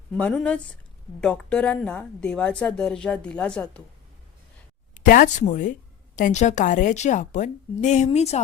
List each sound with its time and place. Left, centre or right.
0.1 s a woman's voice: centre
4.9 s a woman's voice: left